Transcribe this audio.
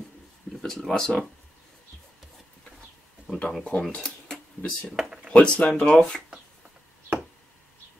Ein bisschen Wasser. Und dann kommt ein bisschen Holzleim drauf.